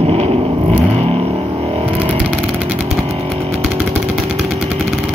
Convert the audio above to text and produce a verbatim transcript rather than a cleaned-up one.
(no speech)